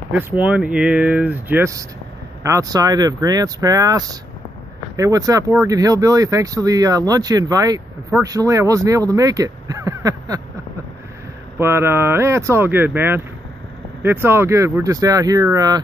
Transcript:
This one is just outside of Grants Pass. Hey, what's up, Oregon Hillbilly? Thanks for the lunch invite. Unfortunately, I wasn't able to make it. But yeah, it's all good, man. It's all good. We're just out here.